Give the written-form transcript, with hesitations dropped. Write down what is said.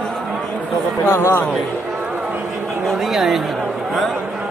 آہو، آہو۔ اودوں ہی آئے ہاں۔ ہیں؟